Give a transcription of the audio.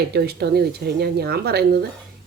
ഏറ്റവും ഇഷ്ടമെന്ന് ചോദിച്ചു കഴിഞ്ഞാൽ ഞാൻ പറയുന്നത്.